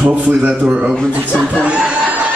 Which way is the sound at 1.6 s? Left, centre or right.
Right.